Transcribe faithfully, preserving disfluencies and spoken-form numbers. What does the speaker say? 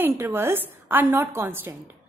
Intervals are not constant.